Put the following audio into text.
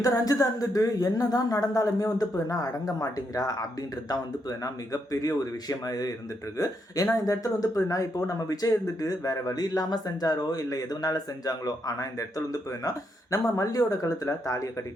இந்த ரஞ்சிதா இருந்துட்டு என்னதான் நடந்தாலுமே வந்து பார்த்தீங்கன்னா அடங்க மாட்டேங்கிறா அப்படின்றது தான் வந்து பார்த்தீங்கன்னா மிகப்பெரிய ஒரு விஷயமாவே இருந்துட்டு இருக்கு. ஏன்னா இந்த இடத்துல வந்து பார்த்தீங்கன்னா இப்போ நம்ம விஜய் இருந்துட்டு வேற வழி இல்லாம செஞ்சாரோ இல்லை எதுனால செஞ்சாங்களோ, ஆனா இந்த இடத்துல வந்து பார்த்தீங்கன்னா நம்ம மல்லியோட கழுத்துல தாலியை கட்டி.